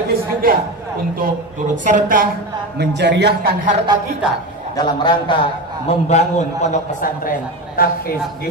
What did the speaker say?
Juga untuk turut serta menjariahkan harta kita dalam rangka membangun pondok pesantren tahfiz di.